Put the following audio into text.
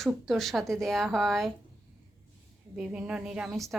শুক্তোর সাথে দেয়া হয়, বিভিন্ন নিরামিষ।